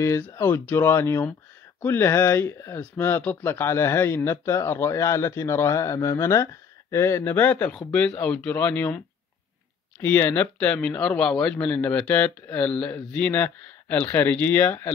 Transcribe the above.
أو الجيرانيوم. كل هاي أسماء تطلق على هاي النبتة الرائعة التي نراها أمامنا. نبات الخبيز أو الجيرانيوم هي نبتة من أروع وأجمل النباتات الزينة الخارجية.